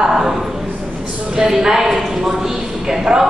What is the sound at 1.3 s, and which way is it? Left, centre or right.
Speech, centre.